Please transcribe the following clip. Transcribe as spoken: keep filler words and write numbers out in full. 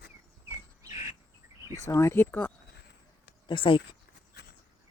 อีกสองอาทิตย์ก็ จะใส่